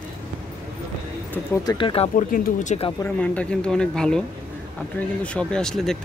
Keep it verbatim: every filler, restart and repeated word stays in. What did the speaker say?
তো প্রত্যেকটার কাপড় কিন্তু হচ্ছে, কাপড়ের মানটা কিন্তু অনেক ভালো। আপনি কিন্তু শপে আসলে দেখতে।